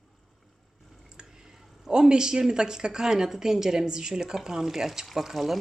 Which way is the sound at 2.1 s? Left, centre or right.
Centre.